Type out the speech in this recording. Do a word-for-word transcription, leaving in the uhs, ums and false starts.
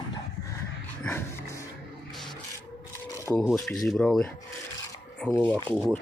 В колгоспі зібрали, голова колгоспу.